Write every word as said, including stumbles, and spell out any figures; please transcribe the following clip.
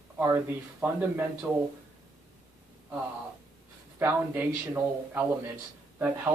Are the fundamental uh, foundational elements that help.